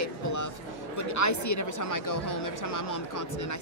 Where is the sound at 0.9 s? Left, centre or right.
Left.